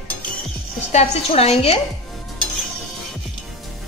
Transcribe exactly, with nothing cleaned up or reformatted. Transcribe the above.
इस टाइप से छुड़ाएंगे।